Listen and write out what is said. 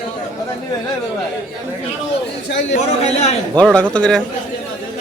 বড়টা কত করে?